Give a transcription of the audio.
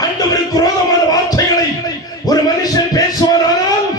ஆண்டவருக்கு விரோதமான வார்த்தைகளை ஒரு மனுஷன் பேசுவானானால்.